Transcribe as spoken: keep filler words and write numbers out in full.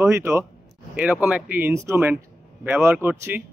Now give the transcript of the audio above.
ব্যবহৃত এরকম একটি ইনস্ট্রুমেন্ট ব্যবহার করছি।